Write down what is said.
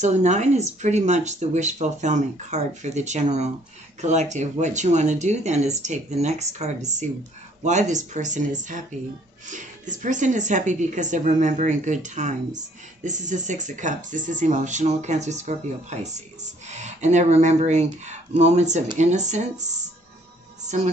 So 9 is pretty much the wish fulfillment card for the general collective. What you want to do then is take the next card to see why this person is happy. This person is happy because they're remembering good times. This is the Six of Cups. This is emotional, Cancer, Scorpio, Pisces. And they're remembering moments of innocence. Someone